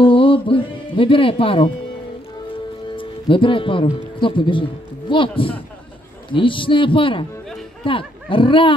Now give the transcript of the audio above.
Выбирай пару. Выбирай пару. Кто побежит? Вот. Личная пара. Так, раз.